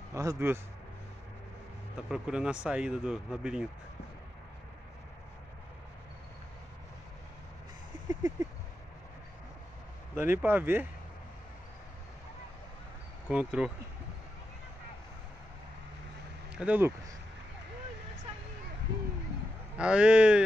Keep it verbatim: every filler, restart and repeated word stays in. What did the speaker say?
Olha as duas. Tá procurando a saída do labirinto. Não dá nem pra ver. Encontrou. Cadê o Lucas? Aê!